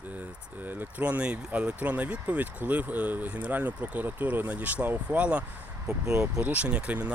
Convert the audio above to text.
Електронна відповідь, коли в Генеральну прокуратуру надійшла ухвала про порушення кримінального.